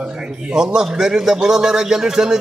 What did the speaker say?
Allah verir de buralara gelirseniz.